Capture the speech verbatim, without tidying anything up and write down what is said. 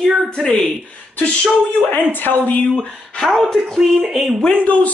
Here today to show you and tell you how to clean a Windows